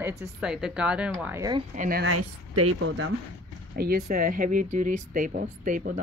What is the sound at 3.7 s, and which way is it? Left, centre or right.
Speech, right.